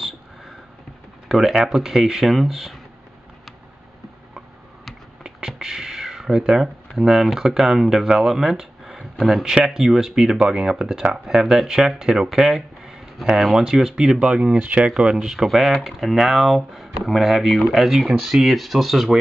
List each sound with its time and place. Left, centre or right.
1.3 s speech: centre
4.8 s computer keyboard: centre
6.4 s speech: centre
14.2 s speech: centre
14.6 s speech: right
15.0 s speech: centre